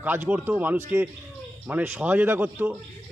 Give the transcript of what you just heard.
কাজ করতো, মানুষকে মানে সহযোগিতা করতো।